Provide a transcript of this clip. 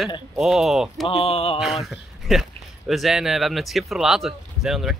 Oh. Oh. Ja, we hebben het schip verlaten. We zijn onderweg.